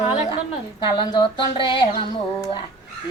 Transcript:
కళ్ళం చూస్తుండ్రే అమ్ము.